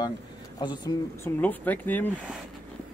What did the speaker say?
Also zum Luft wegnehmen.